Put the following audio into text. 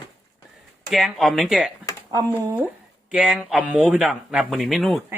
แกงอ่อมยังแกะ อ่อมหมู แกงอ่อมหมูพี่น้องนะครับมื้อนี้เมนู